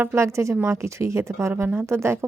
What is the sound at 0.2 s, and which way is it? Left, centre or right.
Speech, right.